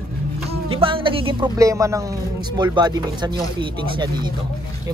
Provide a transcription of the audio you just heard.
Di ba ang nagiging problema ng small body minsan yung fittings niya dito? Yung